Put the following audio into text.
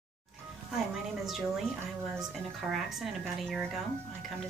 Hi, my name is Julie. I was in a car accident about a year ago. I come to